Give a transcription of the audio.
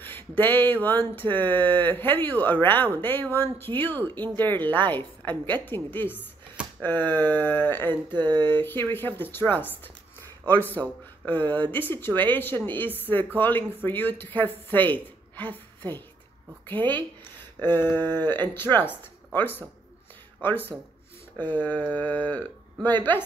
They want to have you around. They want you in their life. I'm getting this. And here we have the trust. Also, this situation is calling for you to have faith. Have faith, okay? And trust also. Also, my best.